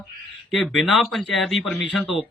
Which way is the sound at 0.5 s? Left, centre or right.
Centre.